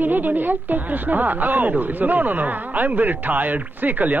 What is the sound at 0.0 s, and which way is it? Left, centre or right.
Speech, right.